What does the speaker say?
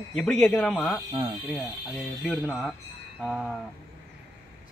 எப்படி கேட்குதுனாமா, இருங்க, அது எப்படி வருதுன்னா.